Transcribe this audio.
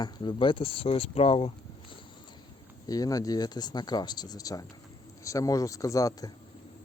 Любити свою справу і надіятись на краще, звичайно. Ще можу сказати.